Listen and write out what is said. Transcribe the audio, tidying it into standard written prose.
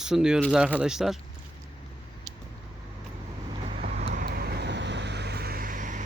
Olsun diyoruz arkadaşlar.